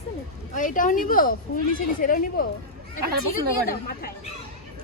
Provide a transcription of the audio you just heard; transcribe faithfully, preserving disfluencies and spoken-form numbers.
এটাও নিব, ফুল নিচে নিচে এটাও নিব। পছন্দ করে।